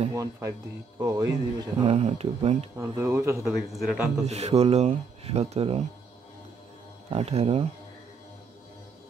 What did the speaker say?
15 দিই। ও, এই যে পাশে। হ্যাঁ, 2 পয়েন্ট। আমি তো ওই পাশেটা দেখতেছি যেটা টানতেছিল। 16, 17, 18।